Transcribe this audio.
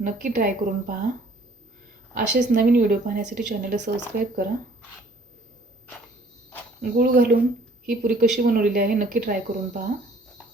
नक्की ट्राय करून पहा. असेच नवीन व्हिडिओ पाहण्यासाठी चॅनलला सबस्क्राईब करा. गूळ घालून ही पुरी कशी बनवलेली आहे नक्की ट्राय करून पहा.